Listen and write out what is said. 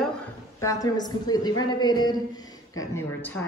Bathroom is completely renovated. Got newer tiles.